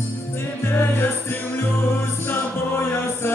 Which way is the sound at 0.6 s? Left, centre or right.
Left.